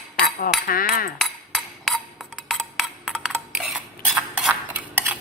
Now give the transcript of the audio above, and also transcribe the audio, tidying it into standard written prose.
ตักออกค่ะ